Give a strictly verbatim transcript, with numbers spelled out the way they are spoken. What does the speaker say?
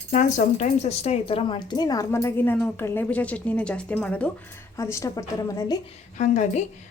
ನಾನು ಸಮ್ಟೈಮ್ಸ್ ಅಷ್ಟೇ ಈ ಥರ ಮಾಡ್ತೀನಿ. ನಾರ್ಮಲಾಗಿ ನಾನು ಕಡಲೆ ಬೀಜ ಚಟ್ನಿನೇ ಜಾಸ್ತಿ ಮಾಡೋದು, ಅದು ಇಷ್ಟಪಡ್ತಾರೆ ಮನೇಲಿ, ಹಾಗಾಗಿ.